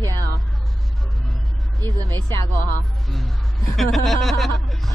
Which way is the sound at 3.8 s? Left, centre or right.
Centre.